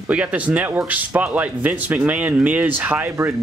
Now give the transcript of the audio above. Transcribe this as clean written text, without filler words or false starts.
We got this Network Spotlight Vince McMahon Miz Hybrid.